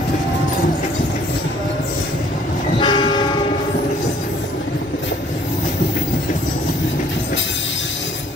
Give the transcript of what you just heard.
(no speech)